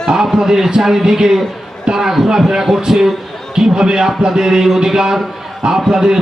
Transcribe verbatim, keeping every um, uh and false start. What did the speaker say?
আপনাদের চারিদিকে তারা ঘোরাফেরা করছে, কিভাবে আপনাদের এই অধিকার আপনাদের।